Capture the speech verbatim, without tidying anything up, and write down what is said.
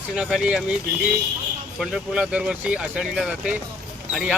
मार्गदर्शनाखाली आम्ही दिंडी पंढरपूरला दरवर्षी आषाढीला जाते आणि ह्या.